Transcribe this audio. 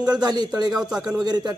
झाली तळेगाव चाकण वगैरे त्या.